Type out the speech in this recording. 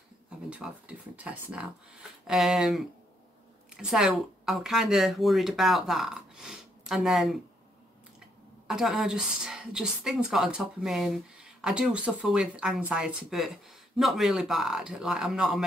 Having to have different tests now. So I was kind of worried about that. And then, I don't know, just things got on top of me, and I do suffer with anxiety, but not really bad. Like, I'm not on